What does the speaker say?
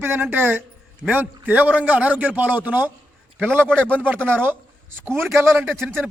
ఏంటంటే మేము తీవ్రంగా అనారోగ్యాలు పాలవుతున్నాం, పిల్లలు కూడా ఇబ్బంది పడుతున్నారు. స్కూల్కి వెళ్ళాలంటే చిన్న చిన్న